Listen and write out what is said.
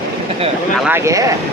అలాగే.